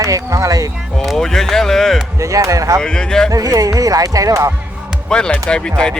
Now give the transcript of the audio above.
อีกน้องอะไรอีก โอ้เยอะแยะเลย เยอะแยะเลยนะครับ เออเยอะแยะ นี่พี่หลายใจหรือเปล่า ไม่หลายใจมีใจเดียว.